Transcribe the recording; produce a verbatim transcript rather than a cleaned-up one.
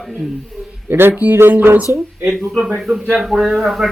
হুম। এটার কি রেঞ্জ রয়েছে? এই দুটো বেডরুম চেয়ার পড়ে যাবে আপনার।